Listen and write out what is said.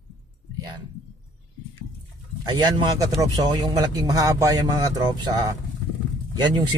Ayan. Ayan mga katrops, so yung malaking mahaba yan mga katrops, yan yung